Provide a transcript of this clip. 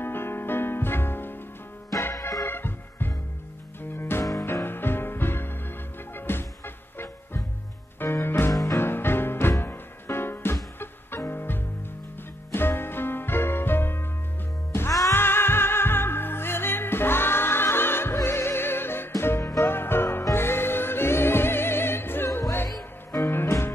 I'm willing to wait.